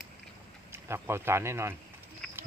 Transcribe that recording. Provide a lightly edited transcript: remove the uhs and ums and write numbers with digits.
ผักปลอดสารแน่นอน